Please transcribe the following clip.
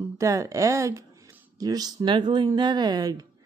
That egg. You're snuggling that egg.